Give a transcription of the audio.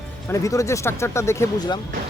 মানে ভিতরের যে স্ট্রাকচারটা দেখে বুঝলাম।